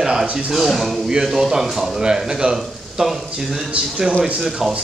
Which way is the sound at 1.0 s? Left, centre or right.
Centre.